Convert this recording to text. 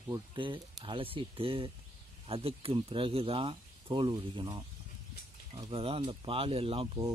போட்டு அலசிட்டு அதுக்கு பிறகு தான் தோல் உரிக்கணும். அப்போ தான் அந்த பால் எல்லாம் போகும்.